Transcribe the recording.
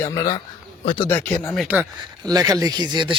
আপনারা হয়তো দেখেন, আমি একটা লেখা লিখি যে।